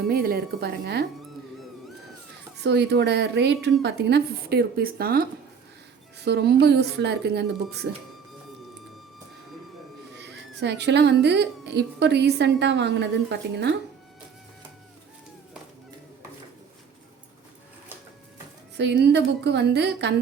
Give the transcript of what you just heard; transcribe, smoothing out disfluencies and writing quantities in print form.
இதில் இருக்குது பாருங்கள். ஸோ இதோட ரேட்டுன்னு பார்த்தீங்கன்னா 50 ருபீஸ் தான். ஸோ ரொம்ப யூஸ்ஃபுல்லாக இருக்குங்க அந்த புக்ஸு. ஸோ ஆக்சுவலாக வந்து இப்போ ரீசண்டாக வாங்கினதுன்னு பார்த்தீங்கன்னா, ஸோ இந்த புக்கு வந்து கந்த